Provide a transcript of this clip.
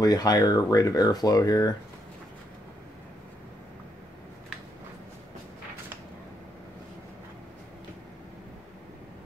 Higher rate of airflow here.